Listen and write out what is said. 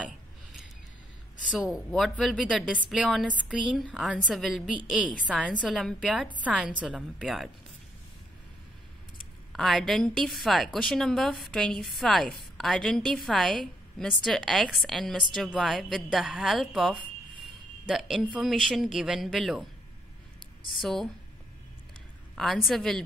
So what will be the display on a screen? Answer will be A, Science Olympiad, Science Olympiad. Identify, question number 25. Identify Mr. X and Mr. Y with the help of the information given below. So answer will